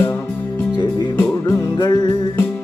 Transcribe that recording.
செவி கொடுங்கள்.